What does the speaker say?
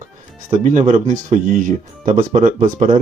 Стабільне виробництво їжі та безперервні.